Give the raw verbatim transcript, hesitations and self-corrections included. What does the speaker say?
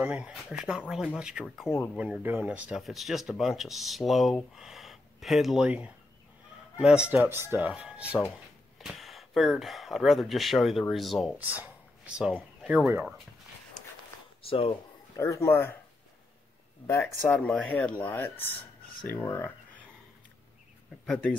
I mean, there's not really much to record when you're doing this stuff. It's just a bunch of slow, piddly, messed up stuff. So, figured I'd rather just show you the results. So, here we are. So, there's my back side of my headlights. See where I put these.